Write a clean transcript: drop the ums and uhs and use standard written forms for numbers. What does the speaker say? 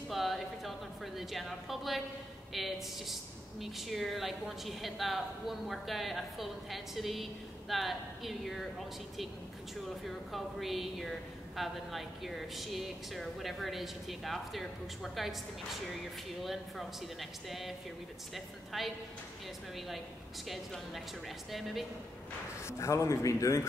But if you're talking for the general public, it's just make sure, like, once you hit that one workout at full intensity, that you're obviously taking control of your recovery, you're having like your shakes or whatever it is you take after post workouts to make sure you're fueling for obviously the next day. If you're a wee bit stiff and tight, it's maybe like scheduling an extra rest day maybe. How long have you been doing